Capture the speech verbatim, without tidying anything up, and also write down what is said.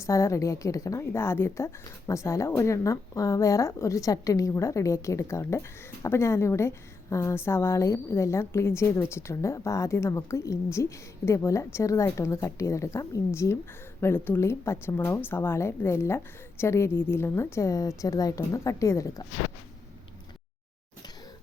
മസാല റെഡിയാക്കി എടുക്കണം. ഇത് ആദ്യത്തെ മസാല. ഒരെണ്ണം വേറെ ഒരു ചട്ടിണിയും കൂടെ റെഡിയാക്കി എടുക്കാറുണ്ട്. അപ്പോൾ ഞാനിവിടെ സവാളയും ഇതെല്ലാം ക്ലീൻ ചെയ്ത് വെച്ചിട്ടുണ്ട്. അപ്പോൾ ആദ്യം നമുക്ക് ഇഞ്ചി ഇതേപോലെ ചെറുതായിട്ടൊന്ന് കട്ട് ചെയ്തെടുക്കാം. ഇഞ്ചിയും വെളുത്തുള്ളിയും പച്ചമുളകും സവാളയും ഇതെല്ലാം ചെറിയ രീതിയിലൊന്ന് ചെറുതായിട്ടൊന്ന് കട്ട് ചെയ്തെടുക്കാം.